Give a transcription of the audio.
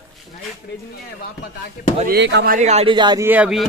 नहीं, फ्रिज नहीं है वहाँ पका के। और एक हमारी गाड़ी जा रही है अभी।